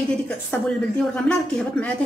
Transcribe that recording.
ديك الصابون البلدي والرمله كيهبط مع.